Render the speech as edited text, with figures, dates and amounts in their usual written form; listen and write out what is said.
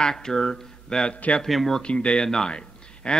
Factor that kept him working day and night.